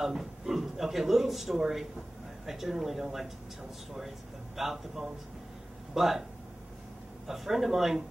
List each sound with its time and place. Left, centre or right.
0.0 s speech: centre
4.6 s speech: centre
7.2 s speech: centre